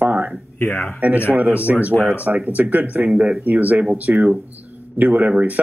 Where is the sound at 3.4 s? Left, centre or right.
Right.